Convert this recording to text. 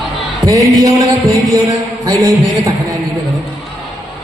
เพลงเดียวนะครับ เพลงเดียวนะ ใครเลยเพลงก็ตัดคะแนนนี้ด้วยนะ